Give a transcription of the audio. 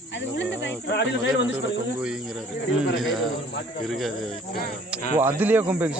அது உளுந்து பயத்துல. கொம்பு வைங்கிறாரு. இருக்காது. ஓ, அதுலயே கொம்பு.